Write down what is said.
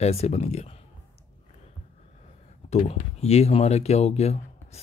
ऐसे बन गया। तो ये हमारा क्या हो गया?